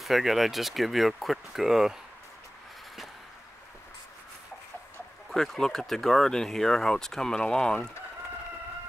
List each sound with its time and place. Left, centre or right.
0.0 s speech: centre
5.3 s speech: centre